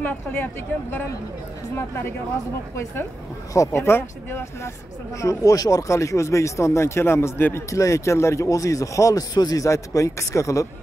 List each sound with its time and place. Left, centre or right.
0.0 s speech: left
3.5 s speech: left
3.8 s speech: left
5.2 s speech: left
7.5 s speech: left
9.3 s speech: left